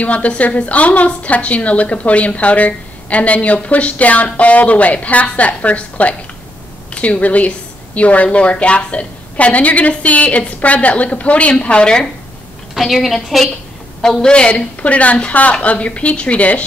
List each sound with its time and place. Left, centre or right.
0.0 s a woman's voice: left
12.7 s a woman's voice: centre
14.2 s a woman's voice: centre